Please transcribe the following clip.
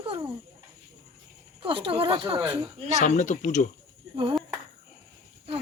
করবো, কষ্ট করে খাচ্ছি। সামনে তো পুজো।